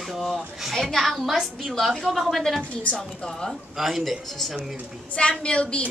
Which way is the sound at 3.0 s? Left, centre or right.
Centre.